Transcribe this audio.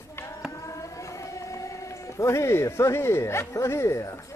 Sorri, sorri, sorri.